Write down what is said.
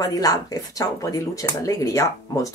Di là, che facciamo un po' di luce ed allegria, molto.